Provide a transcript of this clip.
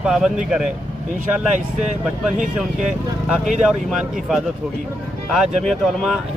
पाबंदी करें। इंशाअल्लाह इससे बचपन ही से उनके अकीदे और ईमान की हिफाजत होगी। आज जमीयत उलमा।